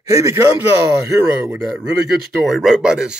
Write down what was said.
He becomes a hero with that really good story wrote by this